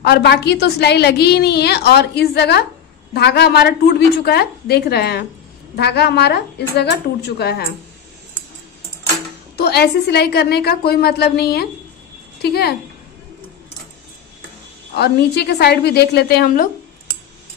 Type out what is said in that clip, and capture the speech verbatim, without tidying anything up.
और बाकी तो सिलाई लगी ही नहीं है। और इस जगह धागा हमारा टूट भी चुका है, देख रहे हैं धागा हमारा इस जगह टूट चुका है। तो ऐसी सिलाई करने का कोई मतलब नहीं है, ठीक है। और नीचे के साइड भी देख लेते हैं हम लोग।